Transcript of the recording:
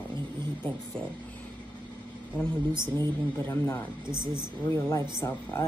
He thinks that I'm hallucinating, but I'm not. This is real life stuff.